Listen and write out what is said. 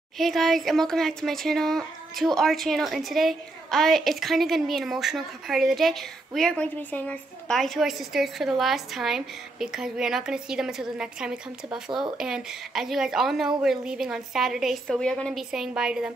Hey guys, and welcome back to my channel, to our channel, and today it's kind of going to be an emotional part of the day. We are going to be saying our bye to our sisters for the last time because we are not going to see them until the next time we come to Buffalo. And as you guys all know, we're leaving on Saturday, so we are going to be saying bye to them.